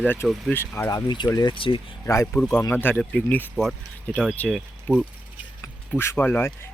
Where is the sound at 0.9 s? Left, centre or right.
Left.